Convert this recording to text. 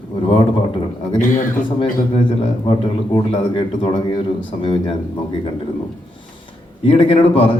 ഒരുപാട് പാട്ടുകൾ. അങ്ങനെ ഈ അടുത്ത സമയത്തൊക്കെ ചില പാട്ടുകൾ കൂടുതൽ അത് കേട്ട് തുടങ്ങിയൊരു സമയവും ഞാൻ നോക്കി കണ്ടിരുന്നു. ഈ ഇടയ്ക്ക് എന്നോട് പറഞ്ഞു.